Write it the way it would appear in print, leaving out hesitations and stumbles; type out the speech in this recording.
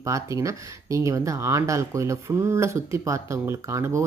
பார்த்தீங்கன்னா நீங்கள் வந்து ஆண்டாள் கோயிலை ஃபுல்லாக சுற்றி பார்த்தவங்களுக்கு அனுபவம்.